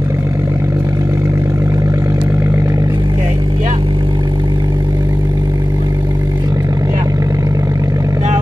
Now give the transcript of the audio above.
Okay, yeah. Yeah. Now